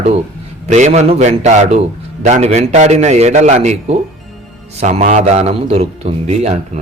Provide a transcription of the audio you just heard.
ప్రేమను వెంటాడు, దాన్ని వెంటాడిన ఎడల నీకు సమాధానము దొరుకుతుంది అంటున్నాడు.